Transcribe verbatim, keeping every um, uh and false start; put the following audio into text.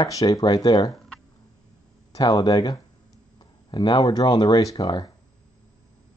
Shape right there, Talladega. And now we're drawing the race car.